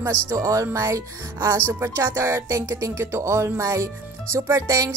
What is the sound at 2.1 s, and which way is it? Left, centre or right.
Music, right.